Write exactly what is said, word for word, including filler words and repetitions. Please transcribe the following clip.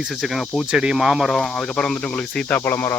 வச்சிருக்காங்க. பூச்செடி, மாமரம், அதுக்கப்புறம் வந்துட்டு உங்களுக்கு சீத்தாப்பழ மரம்.